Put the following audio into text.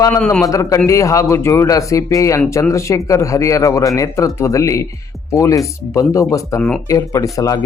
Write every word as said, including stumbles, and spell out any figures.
ಆನಂದ ಮದರ್ಕಂಡಿ ಹಾಗೂ Joida CPI N Chandrashekhar Harihar ಅವರ ನೇತೃತ್ವದಲ್ಲಿ ಪೊಲೀಸ್ ಬಂದೋಬಸ್ತನ್ನು ಏರ್ಪಡಿಸಲಾಗಿದೆ.